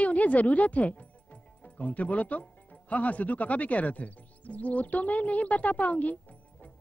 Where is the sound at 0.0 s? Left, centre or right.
Left.